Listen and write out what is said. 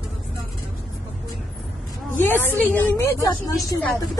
Если не иметь отношения, тогда.